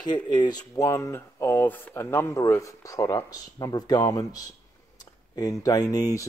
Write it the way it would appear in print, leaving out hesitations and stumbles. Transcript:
Kit is one of a number of products, number of garments in Dainese